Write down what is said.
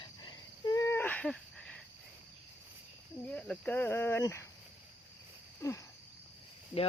เยอะเหลือเกิน เดี๋ยว